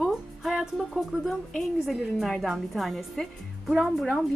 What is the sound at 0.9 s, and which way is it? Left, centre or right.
A woman's voice, centre.